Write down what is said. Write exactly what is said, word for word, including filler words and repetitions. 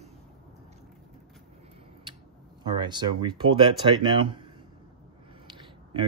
All right, so we've pulled that tight now. And